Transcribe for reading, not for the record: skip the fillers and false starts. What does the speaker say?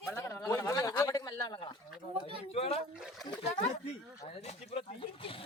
അങ്ങോട്ടേക്ക് മെല്ലെ വെള്ളം.